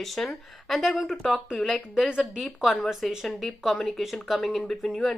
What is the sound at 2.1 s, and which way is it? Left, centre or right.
Speech, centre.